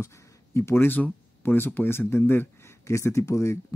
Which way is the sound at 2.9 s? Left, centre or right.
Left.